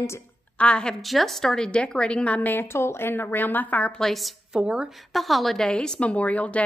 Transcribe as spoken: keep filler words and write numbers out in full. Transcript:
I have just started decorating my mantle and around my fireplace for the holidays, Memorial Day.